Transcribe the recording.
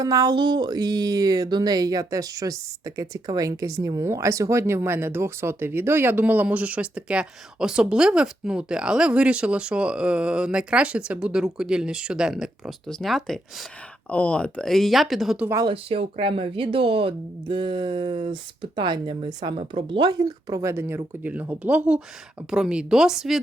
Каналу, і до неї я теж щось таке цікавеньке зніму. А сьогодні в мене 200 відео. Я думала, може, щось таке особливе втнути, але вирішила, що найкраще це буде рукодільний щоденник просто зняти. От. І я підготувала ще окреме відео з питаннями саме про блогінг, про ведення рукодільного блогу, про мій досвід.